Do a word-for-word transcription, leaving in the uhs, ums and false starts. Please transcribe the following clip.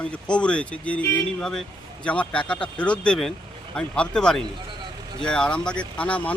যে ক্ষোভ রয়েছে যে এমনিভাবে যে আমার টাকাটা ফেরত দেবেন, আমি ভাবতে পারিনি যে আরামবাগের থানা মানুষ।